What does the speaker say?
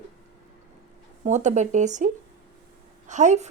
మూత పెట్టేసి హై.